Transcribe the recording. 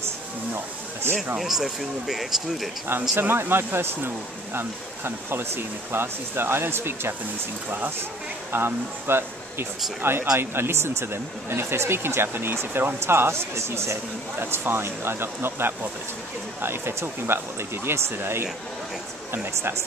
Not as strong. Yes, they're feeling a bit excluded. So my personal kind of policy in the class is that I don't speak Japanese in class, but if I listen to them, and if they're speaking Japanese, if they're on task, as you said, that's fine. I'm not that bothered. If they're talking about what they did yesterday, unless that's